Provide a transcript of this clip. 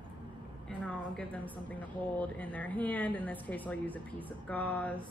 And I'll give them something to hold in their hand. In this case, I'll use a piece of gauze.